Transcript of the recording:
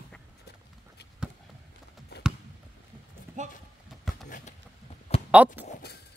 Out.